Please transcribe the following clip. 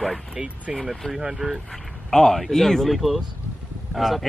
Like 18 to 300. Oh, easy. Is that really close?